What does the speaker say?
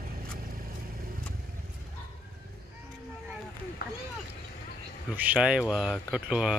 Lug saib uas khaub dluag.